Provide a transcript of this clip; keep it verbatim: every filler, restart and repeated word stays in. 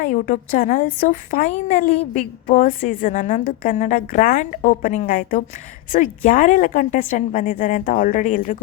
YouTube channel. So finally Bigg Boss season ಹನ್ನೊಂದು Kannada grand opening ಆಯಿತು. So ಯಾರೆಲ್ಲ contestant ಬಂದಿದ್ದಾರೆ ಅಂತ ಆಲ್ರೆಡಿ ಎಲ್ರಿಗೂ.